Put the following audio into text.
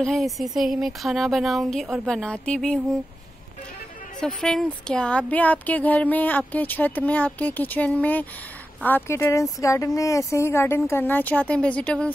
है, इसी से ही मैं खाना बनाऊंगी और बनाती भी हूँ। सो फ्रेंड्स, क्या आप भी आपके घर में, आपके छत में, आपके किचन में, आपके टेरेस गार्डन में ऐसे ही गार्डन करना चाहते हैं, वेजिटेबल?